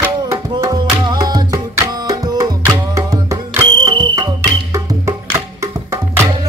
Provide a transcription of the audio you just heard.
को आज उठा लो, बांध लो।